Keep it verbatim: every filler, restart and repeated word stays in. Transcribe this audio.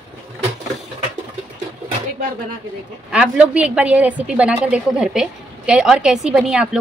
एक बार बना के देखो. आप लोग भी एक बार ये रेसिपी बनाकर देखो घर पे कै- और कैसी बनी आप लोग.